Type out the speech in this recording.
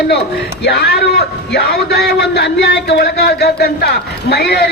ಯಾರು ಯಾವುದೇ ಒಂದು ಅನ್ಯಾಯಕ್ಕೆ ಒಳಗಾಗದಂತ ಮಹಿಳೆಯರಿಗೆ.